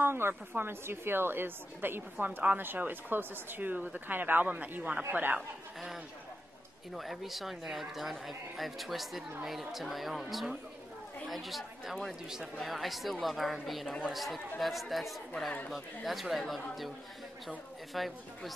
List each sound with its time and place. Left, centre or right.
0.0 s speech: right
2.1 s speech: right
7.0 s speech: centre
17.9 s speech: centre